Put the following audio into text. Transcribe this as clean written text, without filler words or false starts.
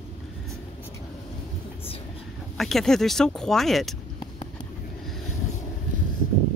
I can't, they're so quiet.